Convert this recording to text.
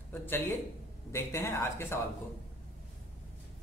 तो चलिए देखते हैं आज के सवाल को।